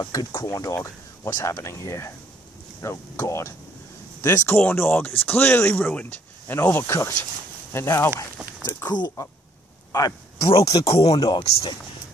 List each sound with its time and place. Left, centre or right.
0.0 s speech: left
0.3 s speech: left
8.8 s speech: left
9.9 s speech: left
11.1 s speech: left